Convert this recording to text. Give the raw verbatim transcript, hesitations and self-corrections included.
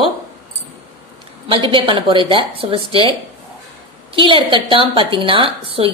Multiply பண்ண போறோம் இதை. ஸோ ஃபர்ஸ்ட் கீழே இருக்க டேர்ம் பார்த்தீங்கன்னா, ஸோ.